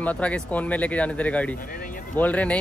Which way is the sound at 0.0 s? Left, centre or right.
Centre.